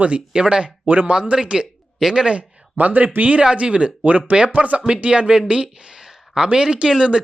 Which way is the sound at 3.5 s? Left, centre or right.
Right.